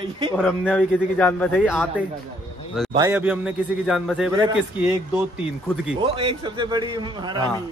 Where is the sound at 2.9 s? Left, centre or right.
Centre.